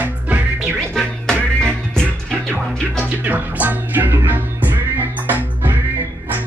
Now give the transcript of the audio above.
Gentlemen.